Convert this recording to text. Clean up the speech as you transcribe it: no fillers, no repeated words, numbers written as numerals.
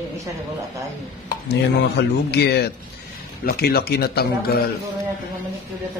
Yung isa na wala tayo. Ayan mga kalugit. Laki-laki na tanggal. Siguro yan, kung manicure.